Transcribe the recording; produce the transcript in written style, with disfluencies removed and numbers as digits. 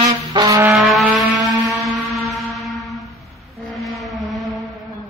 (no speech)